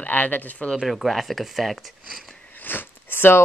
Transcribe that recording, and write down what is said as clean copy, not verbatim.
Add that just for a little bit of graphic effect. So